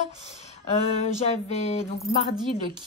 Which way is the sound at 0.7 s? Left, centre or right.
Left.